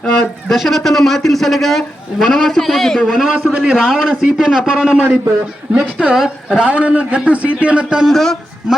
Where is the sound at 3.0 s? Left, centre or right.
Centre.